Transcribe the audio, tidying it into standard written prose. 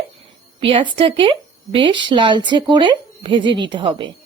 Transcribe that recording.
পেঁয়াজটাকে বেশ লালচে করে ভেজে নিতে হবে।